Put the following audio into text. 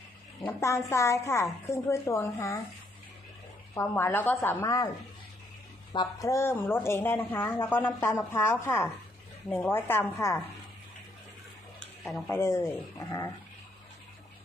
น้ำตาลทรายค่ะ ครึ่งถ้วยตวงนะคะ ความหวานเราก็สามารถ ปรับเพิ่มลดเองได้นะคะ แล้วก็น้ำตาลมะพร้าวค่ะ100 กรัมค่ะ ใส่ลงไปเลยนะคะ